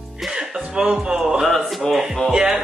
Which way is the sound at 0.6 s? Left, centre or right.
Right.